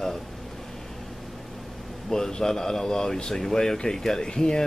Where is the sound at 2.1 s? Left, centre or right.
Centre.